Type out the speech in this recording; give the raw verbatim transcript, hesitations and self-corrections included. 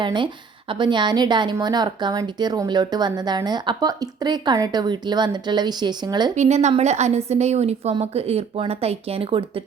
ആണ്. അപ്പോൾ ഞാൻ ഡാനിമോനെ ഉറക്കാൻ വേണ്ടിയിട്ട് റൂമിലോട്ട് വന്നതാണ്. അപ്പോൾ ഇത്രയൊക്കെയാണ് കേട്ടോ വീട്ടിൽ വന്നിട്ടുള്ള വിശേഷങ്ങൾ. പിന്നെ നമ്മൾ അനൂസിന്റെ യൂണിഫോമൊക്കെ ഈർപ്പോണ തയ്ക്കാൻ കൊടുത്തിട്ട്.